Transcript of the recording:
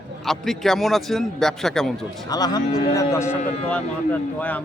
আপনি কেমন আছেন? ব্যবসা কেমন চলছে? আলহামদুলিল্লাহ, দর্শকের দোয়া, মহাপ্রভুর দোয়া।